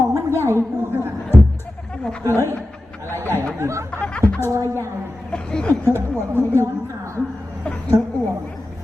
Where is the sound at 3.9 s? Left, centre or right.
Left.